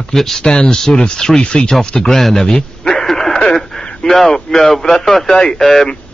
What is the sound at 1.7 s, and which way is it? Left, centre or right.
Speech, left.